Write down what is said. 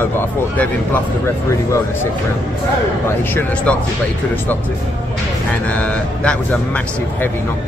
But I thought Devin bluffed the ref really well in the sixth round. Like, he shouldn't have stopped it, but he could have stopped it. And that was a massive, heavy knockdown.